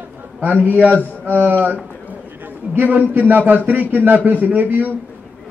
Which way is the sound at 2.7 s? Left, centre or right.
Right.